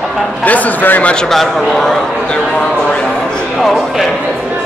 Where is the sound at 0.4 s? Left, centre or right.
Left.